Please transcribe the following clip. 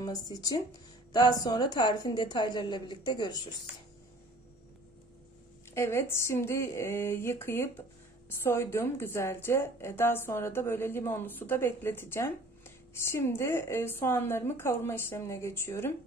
Için. Daha sonra tarifin detaylarıyla birlikte görüşürüz. Evet, şimdi yıkayıp soydum güzelce. Daha sonra da böyle limonlu suda bekleteceğim. Şimdi soğanlarımı kavurma işlemine geçiyorum.